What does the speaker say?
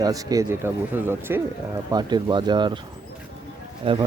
আজকে যেটা বোঝা যাচ্ছে, পাটের বাজার।